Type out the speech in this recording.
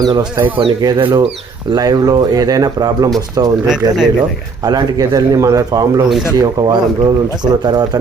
వస్తాయి. కొన్ని గేదెలు లైవ్లో ఏదైనా ప్రాబ్లం వస్తూ ఉంది జర్నీలో. అలాంటి గేదెల్ని మన ఫామ్లో ఉంచి ఒక వారం రోజులు ఉంచుకున్న తర్వాత.